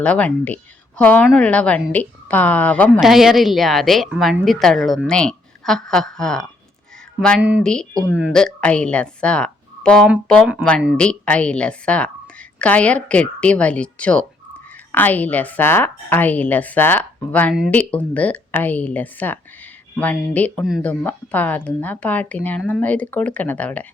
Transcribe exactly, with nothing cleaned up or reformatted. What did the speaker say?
വണ്ടി. ഹോണുള്ള വണ്ടി പാവം. ടയറില്ലാതെ വണ്ടി തള്ളുന്നേ ഹ ഹ ഹ. വണ്ടി ഉന്ത് ഐലസ, പോം പോം വണ്ടി ഐലസ, കയർ കെട്ടി വലിച്ചോ ഐലസ ഐലസ, വണ്ടി ഉന്ത് ഐലസ. വണ്ടി ഉന്തുമ്പോൾ പാടുന്ന പാട്ടിനാണ് നമ്മൾ എഴുതി കൊടുക്കുന്നത് അവിടെ.